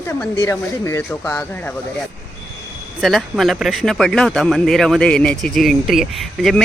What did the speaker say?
त्या मंदिरामध्ये मिळतो का आघाडा वगैरे? चला, मला प्रश्न पडला होता मंदिरामध्ये येण्याची जी एंट्री आहे म्हणजे.